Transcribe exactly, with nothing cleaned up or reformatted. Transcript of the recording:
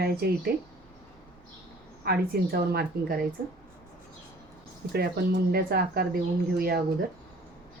गळ्याच्या इथे अडीच इंचावर मार्किंग करायचं. इकडे आपण मुंड्याचा आकार देऊन घेऊया अगोदर.